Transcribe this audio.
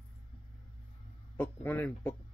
Book 1 and Book